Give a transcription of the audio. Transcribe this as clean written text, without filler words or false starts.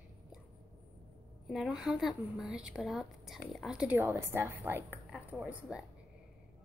Yeah. And I don't have that much, but I'll have to tell you. I have to do all this stuff like afterwards, but.